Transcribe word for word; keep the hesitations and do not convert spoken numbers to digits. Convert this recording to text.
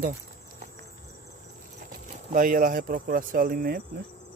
Daí ela vai procurar seu alimento, né?